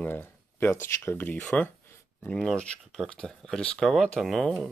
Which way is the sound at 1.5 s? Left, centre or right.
Left.